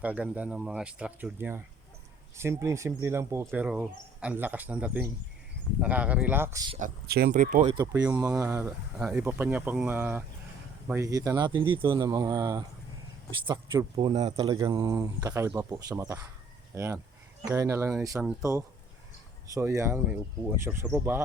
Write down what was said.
Kaganda ng mga structure niya. Simpleng-simple lang po pero ang lakas ng dating. Nakaka-relax. At syempre po, ito po yung mga iba pa niya pang makikita natin dito na mga structure po na talagang kakaiba po sa mata. Ayan. Kaya na lang ng isang ito. So ayan, may upuan siya sa baba.